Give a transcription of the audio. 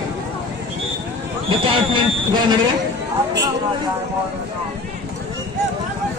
ಡಿಪಾರ್ಟ್ಮೆಂಟ್ಗಳ ನಡುವೆ.